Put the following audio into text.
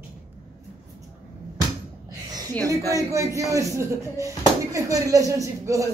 Ilikuwa ikuwe cute. Ilikuwa ikuwe relationship goal.